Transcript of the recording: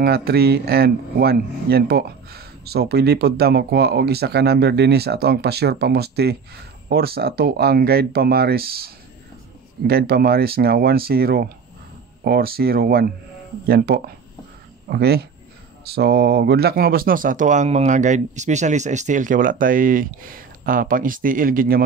Nga 3 and 1. Yan po. So pwede pod ta makuha og isa ka number dinhi sa ato ang pasyor pamusti or sa ato ang guide pamaris nga 10 or 01. Yan po. Okay. So good luck mga boss no sa ato ang mga guide, especially sa STL kay wala tay pang STL gid nga.